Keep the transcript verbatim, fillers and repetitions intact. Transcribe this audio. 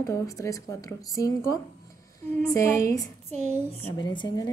dos, tres, cuatro, cinco, Uno, cuatro, seis. seis. A ver, enséñale.